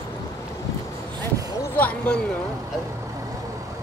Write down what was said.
아니, 보고도 안 받나?